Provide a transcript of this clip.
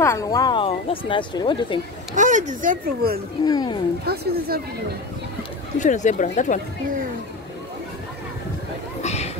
Wow, that's nice, Julie. What do you think? I like the zebra one. Pass me the zebra one. Which one is zebra? That one? Yeah.